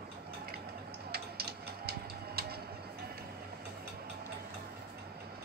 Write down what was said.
(no speech)